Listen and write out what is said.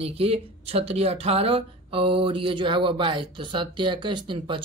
कि क्षत्रिय 18 और ये जो है वह 22, तो 7 21 3 25।